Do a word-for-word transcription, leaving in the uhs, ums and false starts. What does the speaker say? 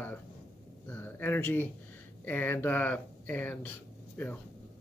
uh, energy, and uh, and you know.